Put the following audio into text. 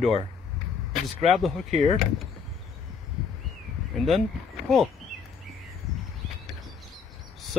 Door. You just grab the hook here and then pull.